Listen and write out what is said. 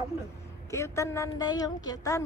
Kêu tin anh đi, không chịu tin.